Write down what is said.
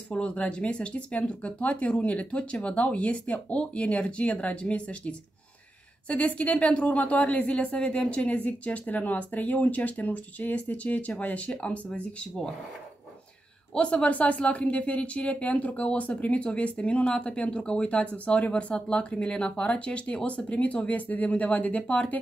Folos, dragii mei, să știți, pentru că toate runele, tot ce vă dau este o energie, dragii mei, să știți. Să deschidem pentru următoarele zile să vedem ce ne zic ceștele noastre. Eu în cește nu știu ce este, ce e, ce va ieși, am să vă zic și vouă. O să vărsați lacrimi de fericire pentru că o să primiți o veste minunată, pentru că, uitați, s-au revărsat lacrimile în afara ceștei, o să primiți o veste de undeva de departe.